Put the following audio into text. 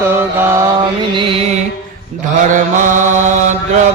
Gamini ধর্মাদ্র।